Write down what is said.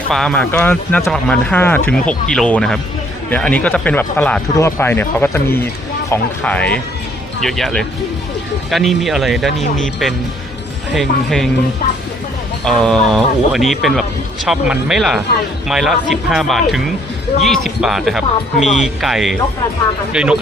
ฟ้ามาก็น่าจะประมาณ5ถึง6กิโลนะครับเนี่ยอันนี้ก็จะเป็นแบบตลาดทั่วๆไปเนี่ยเขาก็จะมีของขาย เยอะแยะเลย ด้านนี้มีอะไร ด้านนี้มีเป็น เฮงเฮง โอ้อันนี้เป็นแบบชอบมันไหมล่ะ ไม้ละ 15 บาทถึง 20 บาทนะครับ มีไก่ ด้วยนก